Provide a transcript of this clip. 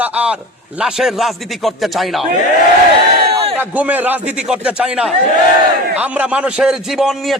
আর লাশের রাজনীতি করতে চাই না, আমরা গুমের রাজনীতি করতে চাই না, আমরা মানুষের জীবন নিয়ে।